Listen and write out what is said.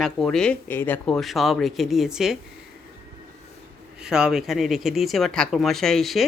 করে এই দেখো সব রেখে দিয়েছে, সব এখানে রেখে দিয়েছে। এবার ঠাকুরমশাই এসে।